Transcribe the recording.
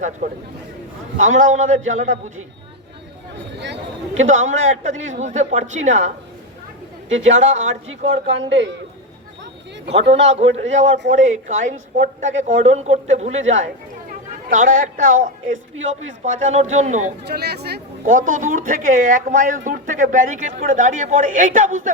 কাজ করে। আমরা ওনাদের জ্বালাটা বুঝি, কিন্তু আমরা একটা জিনিস বুঝতে পারছি না যে যারা আরজিকর কাণ্ডে ঘটনা ঘটে যাওয়ার পরে ক্রাইম স্পটটাকে কর্ডন করতে ভুলে যায়, তারা একটা এসপি অফিস বাঁচানোর জন্য কত দূর থেকে, 1 মাইল দূর থেকে ব্যারিকেড করে দাঁড়িয়ে পড়ে, এইটা বুঝতে।